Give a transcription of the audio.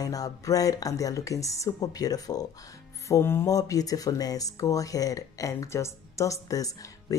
Our bread, and they are looking super beautiful. For more beautifulness, go ahead and just dust this with